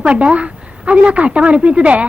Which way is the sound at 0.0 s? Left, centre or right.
Right.